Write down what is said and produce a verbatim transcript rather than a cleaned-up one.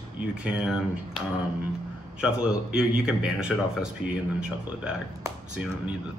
You can um, shuffle it, you, you can banish it off S P and then shuffle it back, so you don't need the